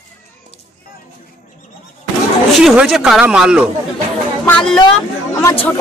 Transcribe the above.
কি হয়েছে? কারা মারলো? মারলো আমার ছোট।